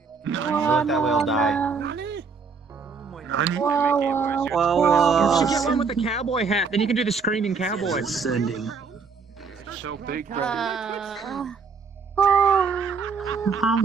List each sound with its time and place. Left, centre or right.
0.2 s a sound: right
0.6 s speech: centre
1.8 s music: right
3.3 s speech: right
3.6 s speech: centre
5.8 s a man's voice: centre
6.9 s speech: centre
9.7 s speech: right
10.4 s speech: centre
12.3 s groan: centre
12.8 s music: right
13.4 s speech: centre